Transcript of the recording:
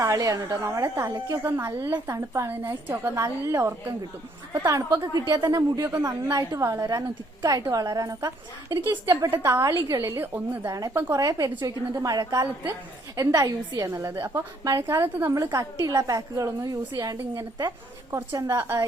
താളിയാണ് കേട്ടോ. നമ്മുടെ തലയ്ക്കൊക്കെ നല്ല തണുപ്പാണ്, നൈറ്റൊക്കെ നല്ല ഉറക്കം കിട്ടും. അപ്പൊ തണുപ്പൊക്കെ കിട്ടിയാൽ തന്നെ മുടിയൊക്കെ നന്നായിട്ട് വളരാനും തിക്കായിട്ട് വളരാനൊക്കെ എനിക്ക് ഇഷ്ടപ്പെട്ട താളികളിൽ ഒന്ന് ഇതാണ്. ഇപ്പം കുറെ പേര് ചോദിക്കുന്നുണ്ട് മഴക്കാലത്ത് എന്താ യൂസ് ചെയ്യാന്നുള്ളത്. അപ്പോൾ മഴക്കാലത്ത് നമ്മൾ കട്ടിയുള്ള പാക്കുകളൊന്നും യൂസ് ചെയ്യാണ്ട് ഇങ്ങനത്തെ കുറച്ചെന്താ.